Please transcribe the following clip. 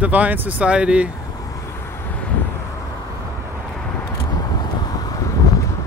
Divine Society.